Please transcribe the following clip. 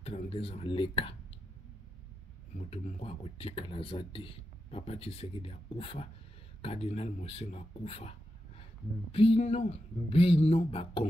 32 ans leka, moto moko akotikala aza te. Papa Tshisekedi akufa, Cardinal Mosengo akufa. Bino.